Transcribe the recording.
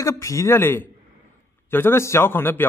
这个皮这里有这个小孔的表。